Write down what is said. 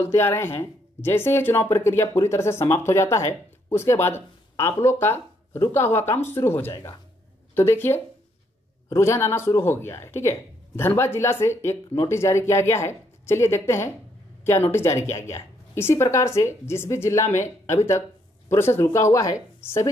बोलते आ रहे हैं, जैसे ही चुनाव प्रक्रिया पूरी तरह से समाप्त हो जाता है उसके बाद आप लोग का रुका हुआ काम शुरू हो जाएगा। तो देखिए रुझान आना शुरू हो गया है, ठीक है। धनबाद जिला से एक नोटिस जारी किया गया है, चलिए देखते हैं क्या नोटिस जारी किया गया है। इसी प्रकार से जिस भी जिला में अभी तक प्रोसेस रुका हुआ है सभी।